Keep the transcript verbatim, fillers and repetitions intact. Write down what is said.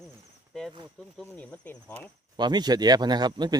แต่ผู้ซุ้มๆนี่มันเต้นหอง ว่ามีเขียดแอพะนะครับมันเป็น